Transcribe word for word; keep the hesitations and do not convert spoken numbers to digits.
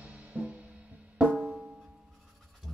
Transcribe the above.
(no speech)